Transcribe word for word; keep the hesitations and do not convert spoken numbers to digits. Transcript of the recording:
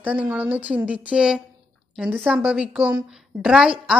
നിങ്ങളൊന്ന് ചിന്തിച്ചേ, എന്ത് സംഭവിക്കും? ഡ്രൈ.